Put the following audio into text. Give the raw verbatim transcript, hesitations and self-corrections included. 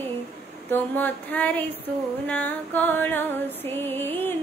ତୋ ମଥାରେ ସୁନା କଳସୀ।